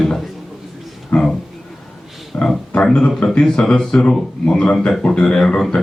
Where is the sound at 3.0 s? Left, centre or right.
Left.